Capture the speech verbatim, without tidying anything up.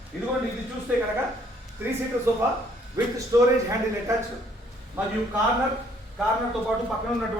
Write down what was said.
ఇదిగోండి, ఇది చూస్తే కనుక three seater sofa with storage handle attach మరియు కార్నర్ కార్నర్తో పాటు పక్కన ఉన్నటువంటి.